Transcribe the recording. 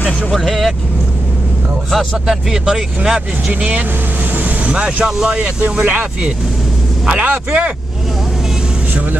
شغل هيك، وخاصة في طريق نابلس جنين، ما شاء الله يعطيهم العافية. على العافية. شغل.